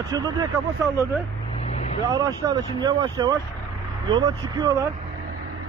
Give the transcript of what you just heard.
Açıldı diye kafa salladı. Ve araçlar da şimdi yavaş yavaş yola çıkıyorlar.